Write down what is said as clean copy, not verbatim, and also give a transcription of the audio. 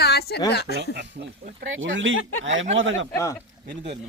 ഉള്ളി അയമോദകം.